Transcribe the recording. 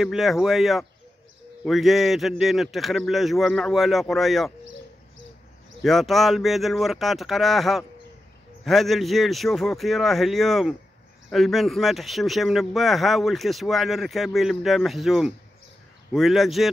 بلا هواية، ولقيت الدين تخرب لا جوامع ولا قراية. يا طالبي ذا الورقة تقراها، هذا الجيل شوفوا كي راه اليوم، البنت ما تحشمش من باها، والكسوة على الركابي بدا محزوم. وإلا تجي.